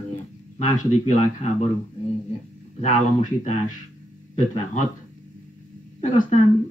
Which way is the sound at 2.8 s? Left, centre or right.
Left.